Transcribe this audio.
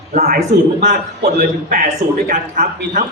หลายสูตรมากๆทั้งหมดเลยถึง 8 สูตรด้วยกันครับ มีทั้ง